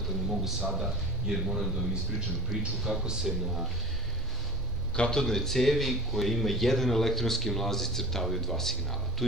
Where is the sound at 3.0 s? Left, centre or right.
Centre.